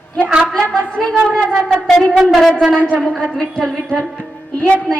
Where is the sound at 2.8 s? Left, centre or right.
Left.